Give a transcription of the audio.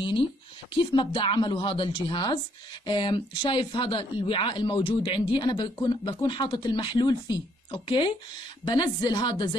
كيف مبدأ عمله هذا الجهاز؟ شايف هذا الوعاء الموجود عندي، أنا بكون حاطط المحلول فيه، okay؟ بنزل هذا زي.